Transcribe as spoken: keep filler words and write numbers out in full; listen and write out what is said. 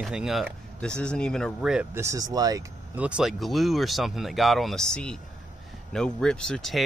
Anything up. This isn't even a rip. This is like, it looks like glue or something that got on the seat. No rips or tears.